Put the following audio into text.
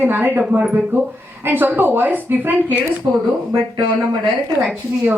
ನಾನೇ ಡಬ್ ಮಾಡಬೇಕು. ಆ್ಯಂಡ್ ಸ್ವಲ್ಪ ವಾಯ್ಸ್ ಡಿಫ್ರೆಂಟ್ ಕೇಳಿಸ್ಬೋದು, ಬಟ್ ನಮ್ಮ ಡೈರೆಕ್ಟರ್ ಆ್ಯಕ್ಚುಲಿ.